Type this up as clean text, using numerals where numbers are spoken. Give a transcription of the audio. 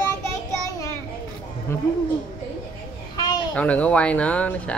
Con đừng có quay nữa, nó sợ.